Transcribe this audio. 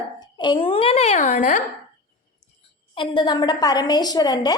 എങ്ങനെയാണ് നമ്മുടെ പരമേശ്വരന്റെ